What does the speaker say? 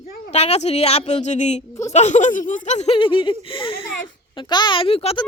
টাকা চুরি, আপেল চুরি, ফুচকা চুরি। কয় আমি কত।